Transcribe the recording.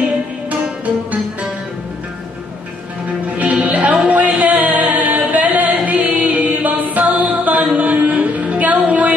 الأولى بلدي بسلطن جو.